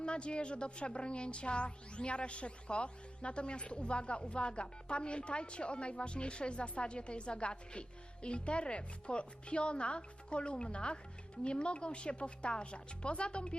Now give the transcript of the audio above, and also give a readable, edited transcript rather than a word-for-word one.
Nadzieję, że do przebrnięcia w miarę szybko. Natomiast uwaga, uwaga, pamiętajcie o najważniejszej zasadzie tej zagadki. Litery w pionach, w kolumnach nie mogą się powtarzać. Poza tą